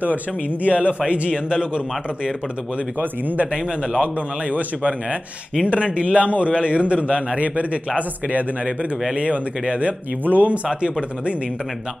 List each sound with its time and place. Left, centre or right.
0.0 s a man's voice: right
3.0 s speech: right
3.5 s speech: right
4.0 s a man's voice: right
10.2 s speech: right
10.7 s speech: right